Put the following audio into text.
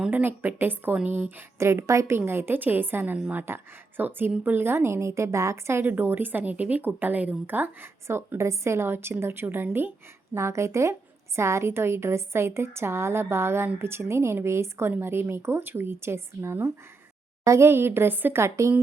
Round neck పెట్టేసుకొని thread piping అయితే చేశానన్నమాట. సో సింపుల్గా నేనైతే బ్యాక్ సైడ్ డోరీస్ అనేటివి కుట్టలేదు ఇంకా. సో డ్రెస్ ఎలా వచ్చిందో చూడండి. నాకైతే శారీతో ఈ డ్రెస్ అయితే చాలా బాగా అనిపించింది. నేను వేసుకొని మరీ మీకు చూపించేస్తున్నాను. అలాగే ఈ డ్రెస్ కటింగ్.